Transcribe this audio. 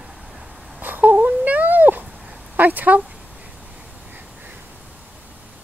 Oh no! I tell.